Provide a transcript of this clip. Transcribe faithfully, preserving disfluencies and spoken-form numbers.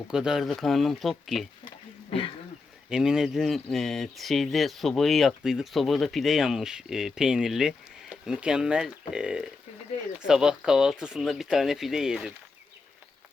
O kadar da karnım tok ki. Emine dün e, şeyde sobayı yaktıydık. Sobada pide yanmış e, peynirli. Mükemmel e, sabah kahvaltısında bir tane pide yedim.